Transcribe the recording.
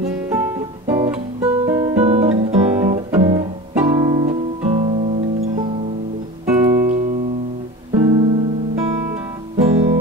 (no speech)